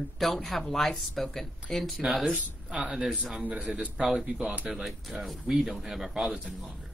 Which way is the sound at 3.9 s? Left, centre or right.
Centre.